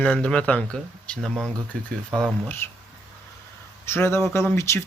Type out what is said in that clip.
Dinlendirme tankı. İçinde manga kökü falan var. Şuraya da bakalım, bir çift.